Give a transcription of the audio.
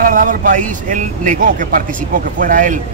Trasladado al país, él negó que participó, que fuera él.